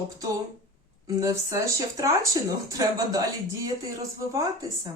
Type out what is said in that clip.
Тобто не все ще втрачено, треба далі діяти і розвиватися.